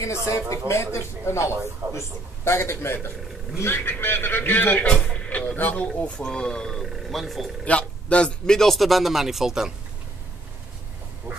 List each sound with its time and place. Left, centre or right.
0.0 s a man's voice: left
4.9 s a sound: centre
5.6 s speech: centre
7.6 s a man's voice: centre
11.3 s goose: right